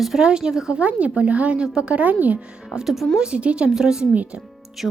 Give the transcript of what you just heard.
Справжнє виховання полягає не в покаранні, а в допомозі дітям зрозуміти, чому.